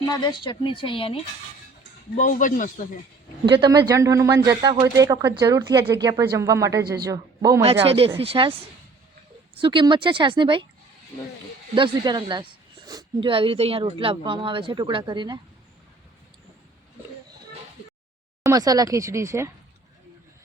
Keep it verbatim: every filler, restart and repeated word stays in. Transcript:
માં બેસ્ટ ચટણી છે અહીંયાની, બહુ જ મસ્ત છે. જો તમે ઝંડ હનુમાન જતા હોય તો એક વખત જરૂરથી આ જગ્યા પર જમવા માટે જજો, બહુ મજા આ છે આવશે. દેશી છાશ. શું કિંમત છે છાશની ભાઈ? દસ રૂપિયાનો ગ્લાસ. જો આવી રીતે અહીંયા રોટલા આપવામાં આવે છે ટુકડા કરીને. મસાલા ખીચડી છે.